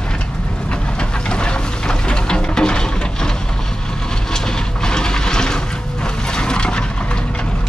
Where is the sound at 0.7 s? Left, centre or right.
Left.